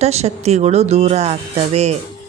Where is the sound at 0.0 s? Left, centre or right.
Right.